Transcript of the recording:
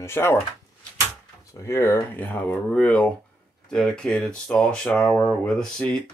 A shower. So here you have a real dedicated stall shower with a seat.